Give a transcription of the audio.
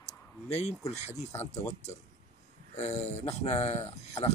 لا يمكن الحديث عن توتر. نحن.